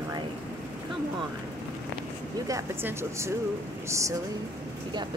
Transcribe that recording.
Like, come on. You got potential too. You're silly. You got